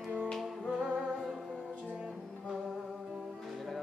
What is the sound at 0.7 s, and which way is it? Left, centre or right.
Music, centre.